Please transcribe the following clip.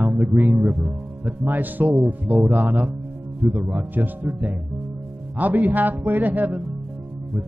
The Green River, let my soul float on up to the Rochester Dam. I'll be halfway to heaven with